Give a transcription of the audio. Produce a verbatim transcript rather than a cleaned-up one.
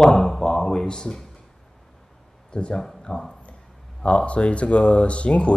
万法唯识，就这样啊。好，所以这个行苦。